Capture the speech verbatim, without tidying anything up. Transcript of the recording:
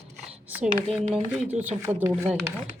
So ಇವಾಗ ಇನ್ನೊಂದು, ಇದು ಸ್ವಲ್ಪ ದೊಡ್ಡದಾಗಿದೆ.